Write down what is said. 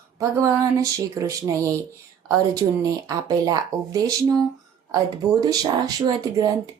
ભગવાન શ્રી કૃષ્ણએ અર્જુનને આપેલા ઉપદેશનો અદ્ભુત શાશ્વત ગ્રંથ.